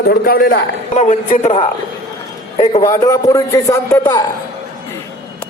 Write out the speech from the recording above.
धुडकावलेला आहे. वंचित राहा. एक वादळापूर्वीची शांतता.